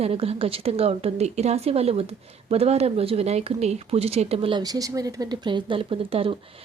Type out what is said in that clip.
అనుగ్రహం ఖచ్చితంగా ఉంటుంది. ఈ రాశి వాళ్ళు బుధవారం రోజు వినాయకుడిని పూజ చేయటం వల్ల విశేషమైనటువంటి ప్రయోజనాలు పొందుతారు.